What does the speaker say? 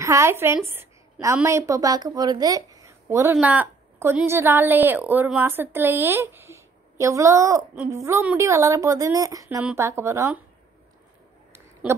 Hi friends, நம்ம இப்போ பார்க்க போகிறது ஒரு கொஞ்ச நாள்லையே, ஒரு மாதத்துலேயே இவ்வளோ முடி வளரப்போகுதுன்னு நம்ம பார்க்க போகிறோம். இங்கே.